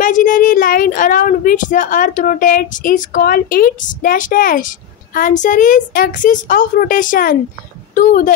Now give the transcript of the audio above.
Imaginary line around which the earth rotates is called its dash dash. Answer is axis of rotation. 2. The